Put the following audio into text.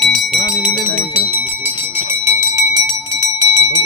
ಅಣ್ಣ, ನೀನು ಹಿಂದೆ ನಿಂತ್ಕೊಂಡು.